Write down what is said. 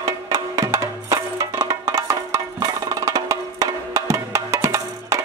(no speech)